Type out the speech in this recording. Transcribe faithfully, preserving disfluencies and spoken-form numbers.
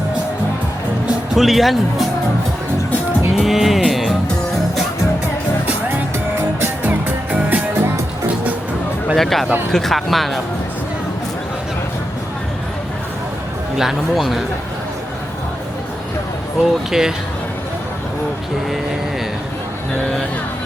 ทุเรียน นี่ บรรยากาศแบบคึกคักมากนะครับ มีร้านมะม่วงนะ โอเค โอเค เนย